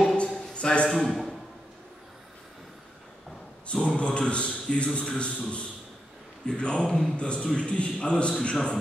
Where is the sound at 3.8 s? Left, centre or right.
Left.